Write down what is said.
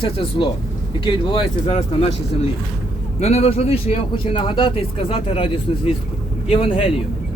Все це зло, яке відбувається зараз на нашій землі. Но найважливіше, я вам хочу нагадати і сказати радісну звістку, Євангелію.